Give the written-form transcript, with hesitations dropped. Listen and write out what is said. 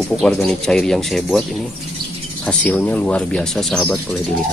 Pupuk organik cair yang saya buat ini hasilnya luar biasa sahabat, boleh dilihat.